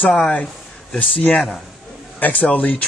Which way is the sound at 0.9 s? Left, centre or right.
Left.